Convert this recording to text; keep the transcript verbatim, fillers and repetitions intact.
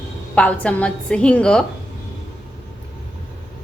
पाव चम्मच हिंग.